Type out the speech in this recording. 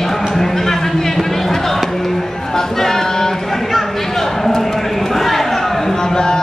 14, 15.